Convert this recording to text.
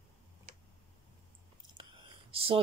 So.